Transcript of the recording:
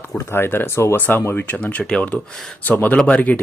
ಕೊಡ್ತಾ ಇದ್ದಾರೆ. ಸೊ ಹೊಸ ಮೂವಿ ಚಂದನ್ ಶೆಟ್ಟಿ ಅವ್ರದ್ದು. ಸೊ ಮೊದಲ ಬಾರಿಗೆ.